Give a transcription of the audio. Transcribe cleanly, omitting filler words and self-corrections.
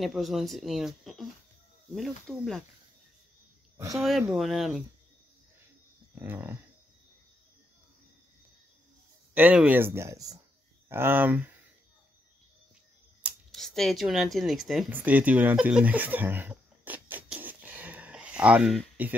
The person sitting here. Me look too black. So you brown on me. No. Anyways, guys. Stay tuned until next time. Stay tuned until next time. And if you